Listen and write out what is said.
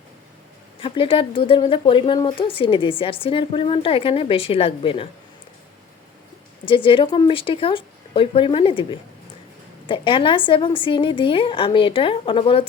Half litre দুধের মধ্যে পরিমাণ মতো চিনি দিয়েছি, আর চিনির পরিমাণটা এখানে বেশি লাগবে না, যে যেরকম মিষ্টি খাও ওই পরিমাণে দিবে। তা এলাচ এবং চিনি দিয়ে আমি এটা অনবরত।